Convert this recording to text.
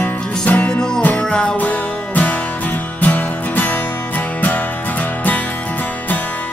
Do something or I will.